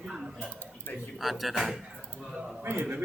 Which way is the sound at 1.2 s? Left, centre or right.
Centre.